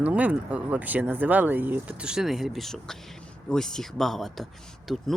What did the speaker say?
Ну, ми взагалі називали її петушиний гребішок. Ось їх багато. Тут, ну,